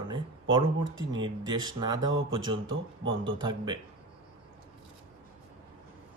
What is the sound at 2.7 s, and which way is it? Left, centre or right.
Speech, right.